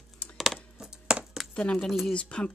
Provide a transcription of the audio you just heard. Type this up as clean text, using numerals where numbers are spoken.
Then I'm going to use